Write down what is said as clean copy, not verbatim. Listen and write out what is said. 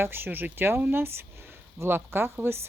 Так що життя у нас в лапках веселе.